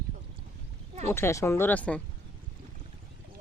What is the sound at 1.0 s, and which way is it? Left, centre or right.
Speech, centre.